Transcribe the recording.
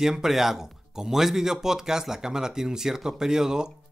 Siempre hago. Como es video podcast, la cámara tiene un cierto periodo.